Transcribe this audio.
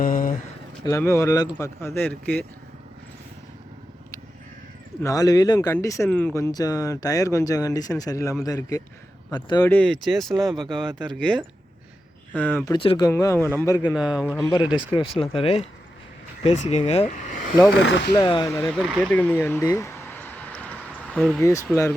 எல்லாமே ஓரளவுக்கு பக்காவாக தான் இருக்குது. நாலு வீலும் கண்டிஷன் கொஞ்சம், டயர் கொஞ்சம் கண்டிஷன் சரியில்லாமல் தான் இருக்குது. மற்றபடி சேஸ்லாம் பக்காவாக தான் இருக்குது. பிடிச்சிருக்கவங்க அவங்க நம்பருக்கு நான் அவங்க நம்பரை டிஸ்கிரிப்ஷனில் தரேன், பேசிக்கோங்க. லோ பட்ஜெட்டில் நிறைய பேர் கேட்டுக்கிருந்தீங்க வண்டி, உங்களுக்கு யூஸ்ஃபுல்லாக இருக்கும்.